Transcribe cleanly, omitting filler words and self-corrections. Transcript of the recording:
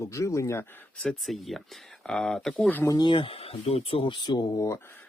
Блок живлення, все це є. А також мені до цього всього.